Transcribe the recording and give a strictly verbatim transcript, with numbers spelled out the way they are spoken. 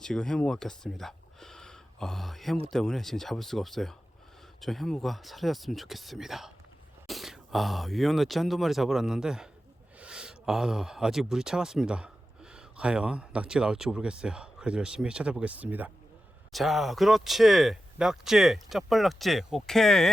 지금 해무가 꼈습니다. 아, 해무 때문에 지금 잡을 수가 없어요. 좀 해무가 사라졌으면 좋겠습니다. 아, 유형낙지 한두 마리 잡으러 왔는데 아, 아직 물이 차갑습니다. 과연 낙지가 나올지 모르겠어요. 그래도 열심히 찾아보겠습니다. 자, 그렇지. 낙지, 쩍벌 낙지. 오케이.